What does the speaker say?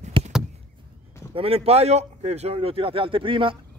Dammene un paio, che le ho tirate alte prima.